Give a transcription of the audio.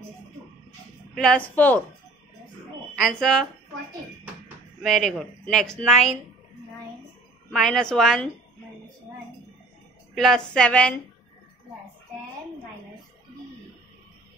Plus 4. Answer? 14. Very good. Next, 9 9 minus 1 minus 1 plus 7 plus 10 minus 3.